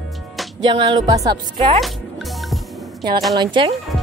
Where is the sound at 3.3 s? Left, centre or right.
Centre.